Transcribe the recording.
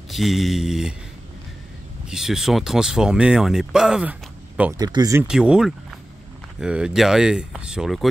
qui se sont transformées en épaves. Bon, quelques-unes qui roulent, garées sur le côté.